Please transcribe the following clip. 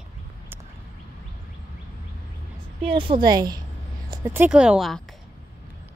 It's a beautiful day. Let's take a little walk.